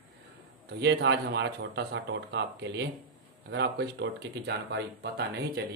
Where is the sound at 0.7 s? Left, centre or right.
Right.